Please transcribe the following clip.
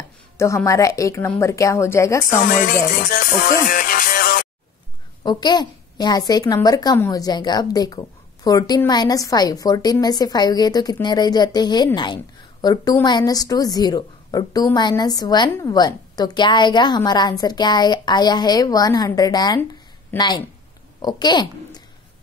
तो हमारा एक नंबर क्या हो जाएगा? कम हो जाएगा। ओके, यहाँ से एक नंबर कम हो जाएगा। अब देखो, 14 माइनस 5, 14 में से 5 गए तो कितने रह जाते हैं? 9। और 2 माइनस 2 0 और 2 माइनस 1 1। तो क्या आएगा हमारा आंसर? क्या आया है? 109। ओके।